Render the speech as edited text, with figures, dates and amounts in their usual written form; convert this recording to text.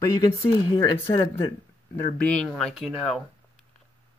But you can see here, instead of there being like, you know,